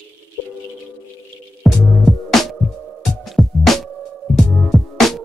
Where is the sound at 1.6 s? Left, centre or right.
Centre.